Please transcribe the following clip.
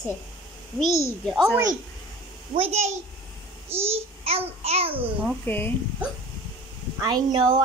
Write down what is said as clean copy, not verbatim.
Read. Oh, wait. With a E-L-L. Okay. I know.